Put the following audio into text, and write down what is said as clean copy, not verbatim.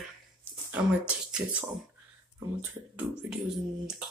I might take this phone. I'm gonna try to do videos in.